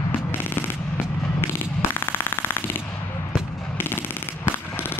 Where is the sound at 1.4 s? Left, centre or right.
Left.